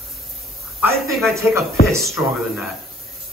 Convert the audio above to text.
I think I take a piss stronger than that.